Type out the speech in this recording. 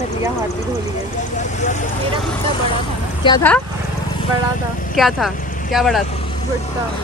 लिया, हाथ भी धो लिया। मेरा भुट्टा बड़ा था ना। क्या था? बड़ा था। क्या था? क्या बड़ा था? भुट्टा।